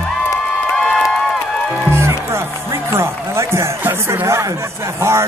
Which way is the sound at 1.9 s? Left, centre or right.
Right.